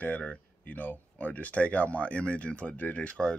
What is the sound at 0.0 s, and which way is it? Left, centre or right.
Speech, left.